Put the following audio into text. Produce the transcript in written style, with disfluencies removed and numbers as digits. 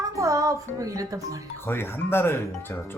거야. 분명히 이랬단 말이에요. 거의 한 달을 제가.